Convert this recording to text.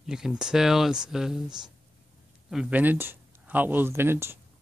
You can tell it says Vintage, Hot Wheels Vintage.